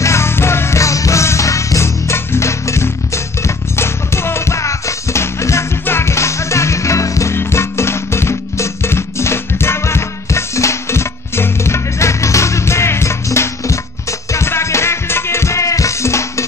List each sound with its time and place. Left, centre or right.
0.0 s music: left